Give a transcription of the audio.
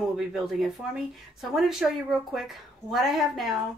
Will be building it for me. So I wanted to show you real quick what I have now.